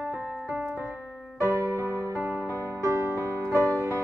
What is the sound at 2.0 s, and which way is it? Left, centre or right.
Music, right.